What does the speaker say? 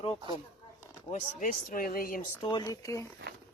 Роком. Ось вистроїли їм столики.